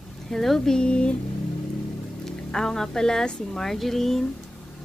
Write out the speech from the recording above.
Hello, B! Ako nga pala si Marjeline.